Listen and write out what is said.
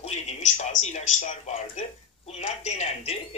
Kabul edilmiş bazı ilaçlar vardı. Bunlar denendi.